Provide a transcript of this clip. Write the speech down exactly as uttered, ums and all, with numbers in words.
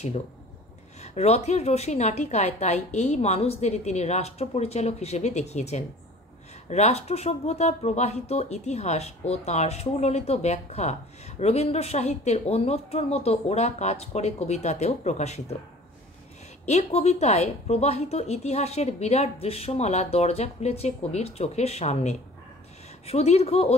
ছিল। রথের রশি নাটিকায় তাই এই মানুষদেরই তিনি রাষ্ট্র পরিচালক হিসেবে দেখিয়েছেন। রাষ্ট্র সভ্যতার প্রবাহিত ইতিহাস ও তাঁর সুললিত ব্যাখ্যা রবীন্দ্র সাহিত্যের অন্যত্রর মতো ওরা কাজ করে কবিতাতেও প্রকাশিত। এ কবিতায় প্রবাহিত ইতিহাসের বিরাট দৃশ্যমালা দরজা খুলেছে কবির চোখের সামনে। সুদীর্ঘ ও